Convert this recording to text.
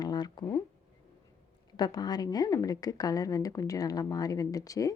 நல்லாயிருக்கும். இப்போ பாருங்கள், நம்மளுக்கு கலர் வந்து கொஞ்சம் நல்லா மாறி வந்துச்சு.